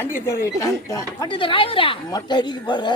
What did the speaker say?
பண்டிதர் ராயவரா. மொட்டை அடிக்க போற.